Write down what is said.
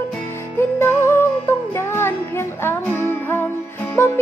ที่น้องต้องเดินเพียงลำพังบ่ม